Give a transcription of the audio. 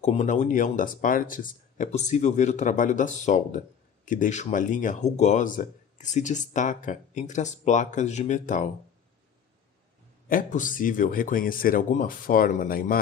Como na união das partes, é possível ver o trabalho da solda, que deixa uma linha rugosa que se destaca entre as placas de metal. É possível reconhecer alguma forma na imagem?